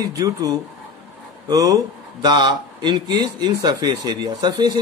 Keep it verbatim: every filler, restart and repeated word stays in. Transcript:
Due to the increase in surface area. Surface.